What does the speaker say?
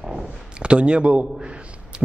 Кто не был.